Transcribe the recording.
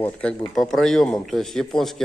Вот, как бы по проемам, то есть японский.